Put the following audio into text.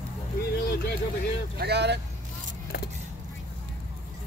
We need another judge over here. I got it.